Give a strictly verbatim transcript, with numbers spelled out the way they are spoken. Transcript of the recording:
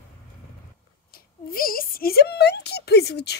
This is a monkey puzzle tree.